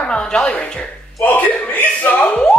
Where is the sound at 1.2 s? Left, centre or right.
Left.